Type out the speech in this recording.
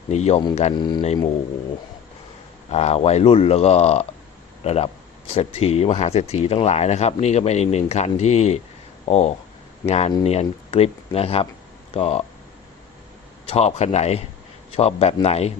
นิยมกันในหมู่ วัยรุ่นแล้วก็ ระดับเศรษฐีมหาเศรษฐีทั้งหลายนะครับ นี่ก็เป็นอีกหนึ่งคันที่โอ้งานเนียนกริบนะครับ ก็ ชอบคันไหนชอบแบบไหน